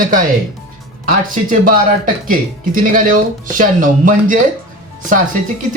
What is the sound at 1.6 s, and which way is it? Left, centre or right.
Speech, right.